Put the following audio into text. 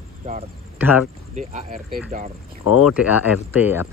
Dart. Dart. D-A-R-T, dart. Oh, D-A-R-T.